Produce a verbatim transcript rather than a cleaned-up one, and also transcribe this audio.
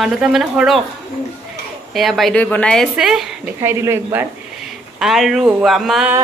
মানুহ তাৰমানে সৰহ। এয়া বাইদেৱে বনাই আছে, দেখাই দিলোঁ একবাৰ। আৰু আমাৰ।